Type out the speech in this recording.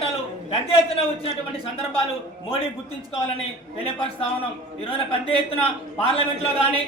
పెద్ద ఎత్తున వచ్చినటువంటి సందర్భాలు మోడీ గుర్తుంచుకోవాలని తెలియపరుస్తా ఉన్నాం. ఈరోజు పెద్ద ఎత్తున పార్లమెంట్లో కానీ.